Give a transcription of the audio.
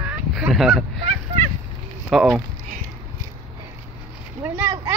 Uh-oh. We're not.